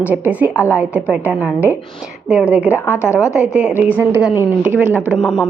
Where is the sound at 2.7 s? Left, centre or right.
Left.